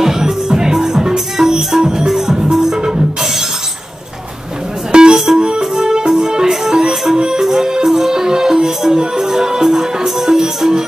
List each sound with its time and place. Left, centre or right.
0.0 s music: centre
4.9 s music: centre